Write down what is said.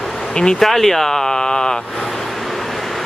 In Italia.